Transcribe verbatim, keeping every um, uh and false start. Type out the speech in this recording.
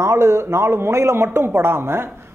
நாலு நாலு முனையில் மட்டும் படாமல்.